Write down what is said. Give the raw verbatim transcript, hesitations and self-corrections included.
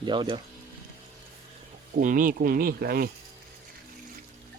เดี๋ยวเดี๋ยว กุ้งมีกุ้งมีหลังนี่